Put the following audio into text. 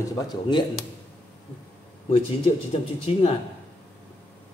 Cho bác chỉ có nghiện 19.999.000.